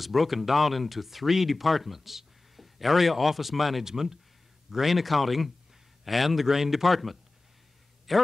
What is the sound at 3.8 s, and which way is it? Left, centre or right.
Speech, centre.